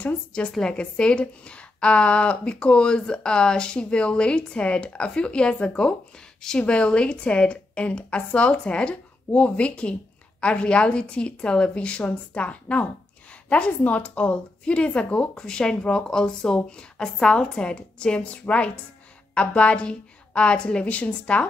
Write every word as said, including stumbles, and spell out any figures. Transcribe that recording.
Just like I said, uh, because uh, she violated, a few years ago, she violated and assaulted Wu Vicky, a reality television star. Now, that is not all. A few days ago, Chrisean Rock also assaulted James Wright, a body uh, television star.